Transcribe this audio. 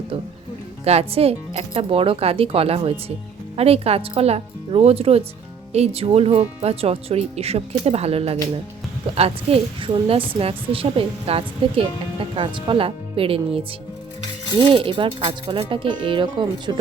তো গাছে একটা বড় কাঁদি কলা হয়েছে, আর এই কাঁচকলা রোজ রোজ এই ঝোল হোক বা চচ্চড়ি এসব খেতে ভালো লাগে না। তো আজকে সন্ধ্যার স্ন্যাক্স হিসাবে গাছ থেকে একটা কাঁচকলা পেড়ে নিয়েছি। নিয়ে এবার কাঁচকলাটাকে এইরকম ছোটো।